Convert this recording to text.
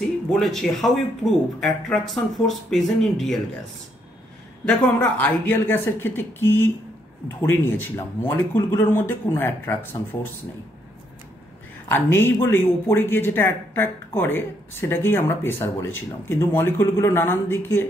বলেছে how you prove attraction force present in real gas. দেখো, আমরা আইডিয়াল গ্যাসের ক্ষেত্রে কি ধরে নিয়েছিলাম? মলিকুলগুলোর মধ্যে কোনো অ্যাট্রাকশন ফোর্স নেই, আর নেই বলেই ওপরে গিয়ে যেটা অ্যাট্রাক্ট করে সেটাকেই আমরা প্রেসার বলেছিলাম। কিন্তু মলিকুলগুলো নানান দিকে।